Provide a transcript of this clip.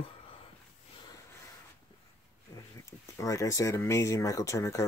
Like I said, amazing Michael Turner cover.